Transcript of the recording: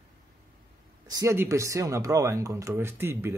Sia di per sé una prova incontrovertibile.